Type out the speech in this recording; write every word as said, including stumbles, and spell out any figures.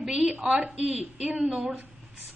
B or E in notes.